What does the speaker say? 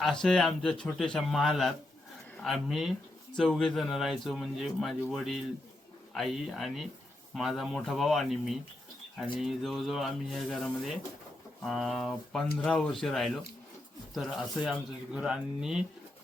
असे आमच्या छोट्याशा महालात आम्ही चौघेजण राहायचो, म्हणजे माझे वडील, आई आणि माझा मोठा भाऊ आणि मी. आणि जवळजवळ आम्ही ह्या घरामध्ये 15 वर्षे राहिलो. तर असंही आमचं घर आणि.